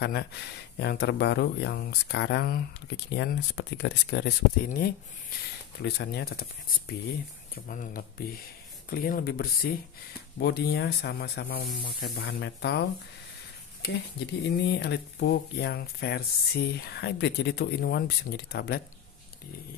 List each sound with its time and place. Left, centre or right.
0.0 s speech: left
7.5 s speech: left
13.8 s speech: left